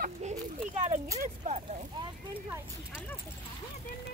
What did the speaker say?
He got a good spot though. I've been like, I'm not sticking my hand in there.